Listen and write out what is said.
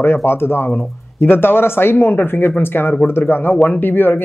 குறைய பார்த்து தான் ஆகணும். இதை தவிர side mounted finger print scanner கொடுத்துருக்காங்க. 1 TB வரைக்கும்.